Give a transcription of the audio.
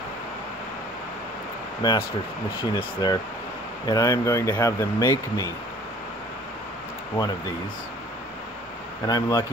master machinist there, and I'm going to have them make me one of these. And I'm lucky.